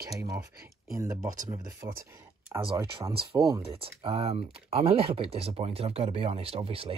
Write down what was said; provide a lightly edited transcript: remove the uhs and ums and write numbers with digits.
came off in the bottom of the foot as I transformed it. I'm a little bit disappointed, I've got to be honest. Obviously,